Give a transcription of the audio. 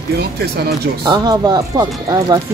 You know, test and adjust. I have a pack, I have a